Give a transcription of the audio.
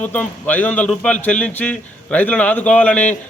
ప్రభుత్వం 500 రూపాయలు చెల్లించి రైతులను ఆదుకోవాలని.